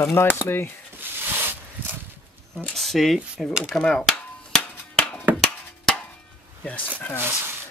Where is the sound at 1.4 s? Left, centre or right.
Right.